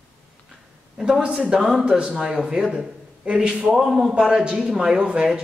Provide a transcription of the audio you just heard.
Então, os Siddhantas no Ayurveda, eles formam um paradigma ayurvédico.